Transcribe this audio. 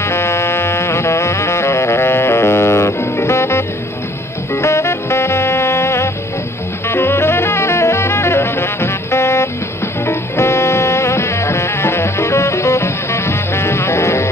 (no speech)